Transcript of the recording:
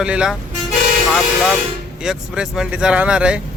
हा blog express मंडीचा राहणार आहे.